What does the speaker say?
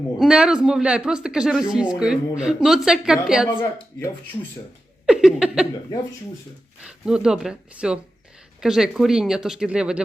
Не розмовляй, просто кажи Чому не російською. Розмовляю? Ну це капець. Я вчуся. Ну, Юля, я вчуся. Ну добре, все. Кажи, куріння то шкідливо для.